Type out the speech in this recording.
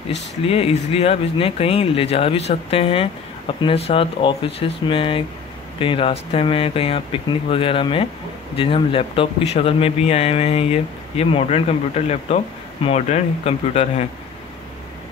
इसलिए इज़िली आप इन्हें कहीं ले जा भी सकते हैं अपने साथ, ऑफिसेस में, कहीं रास्ते में, कहीं आप पिकनिक वगैरह में, जिन्हें हम लैपटॉप की शक्ल में भी आए हुए हैं। ये modern computer laptop modern computer हैं।